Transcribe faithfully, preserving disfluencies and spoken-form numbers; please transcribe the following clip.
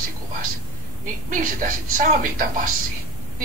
Kuvas. Niin millä sitä sit saa mitään passia?